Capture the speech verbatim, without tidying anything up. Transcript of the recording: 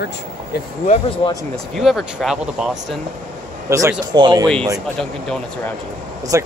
If whoever's watching this, if you ever travel to Boston, there's, there's like twenty like, always a Dunkin' Donuts around you. It's like.